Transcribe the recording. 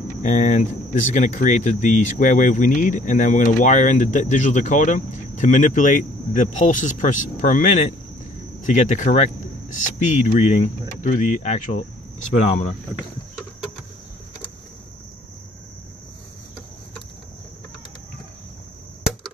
And this is going to create the square wave we need, and then we're going to wire in the digital decoder to manipulate the pulses per minute to get the correct speed reading through the actual speedometer. Okay.